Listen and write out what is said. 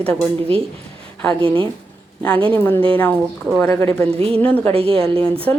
ತಗೊಂಡ್ವಿ. ಹಾಗೆಯೇ ಮುಂದೆ ನಾವು ಹೊರಗಡೆ ಬಂದ್ವಿ. ಇನ್ನೊಂದು ಕಡೆಗೆ ಅಲ್ಲಿ ಒಂದು ಸ್ವಲ್ಪ.